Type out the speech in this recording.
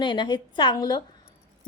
आहे ना हे चांगलं.